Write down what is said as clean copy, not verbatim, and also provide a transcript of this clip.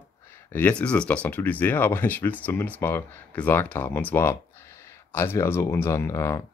Jetzt ist es das natürlich sehr, aber ich will es zumindest mal gesagt haben. Und zwar, als wir also unseren